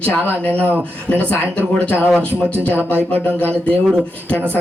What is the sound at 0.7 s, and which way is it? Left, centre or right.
Speech, left.